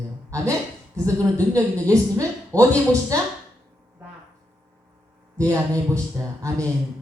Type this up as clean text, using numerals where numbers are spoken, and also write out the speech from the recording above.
아멘. 그래서 그런 능력 있는 예수님을 어디에 모시자? 내 안에 모시자. 아멘.